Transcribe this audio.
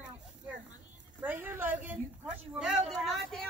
Here. Right here, Logan. No, they're not down.